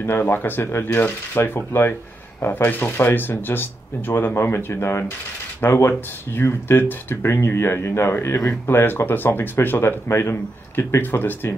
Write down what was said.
Like I said earlier, play for play, face for face, and just enjoy the moment, and know what you did to bring you here. Every player's got something special that made him get picked for this team.